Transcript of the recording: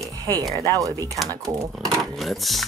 Hair. That would be kind of cool. Let's